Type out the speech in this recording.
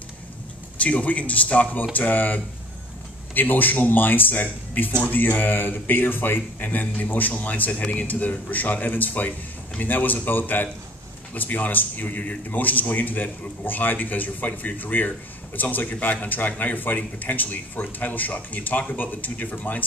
Tito, if we can just talk about the emotional mindset before the Bader fight and then the emotional mindset heading into the Rashad Evans fight. I mean, that was about that, let's be honest, your emotions going into that were high because you're fighting for your career. It's almost like you're back on track. Now you're fighting potentially for a title shot. Can you talk about the two different mindsets?